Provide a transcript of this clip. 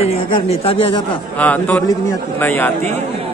अगर नेता भी आ जाता हाँ तो पब्लिक नहीं आती। नहीं आती।